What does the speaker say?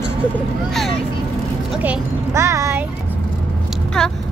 Okay, bye.